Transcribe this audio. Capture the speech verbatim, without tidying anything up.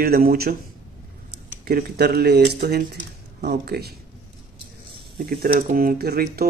De mucho. Quiero quitarle esto, gente. Ah, ok. Aquí trae como un tierrito.